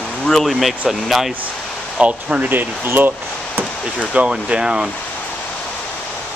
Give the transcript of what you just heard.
Really makes a nice alternative look as you're going down.